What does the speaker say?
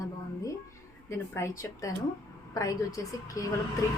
బాగుంది. దీని ప్రైస్ చెప్తాను. ప్రైస్ వచ్చేసి కేవలం 3.